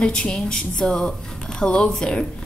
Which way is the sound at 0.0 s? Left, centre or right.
Centre.